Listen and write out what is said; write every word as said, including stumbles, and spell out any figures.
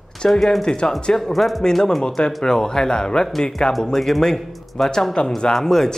Chơi game thì chọn chiếc Redmi Note mười một T Pro hay là Redmi K bốn mươi Gaming. Và trong tầm giá mười.